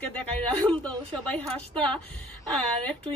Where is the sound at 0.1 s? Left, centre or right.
Centre.